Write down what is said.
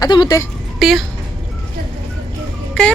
അത് മുത്തേ ടീ.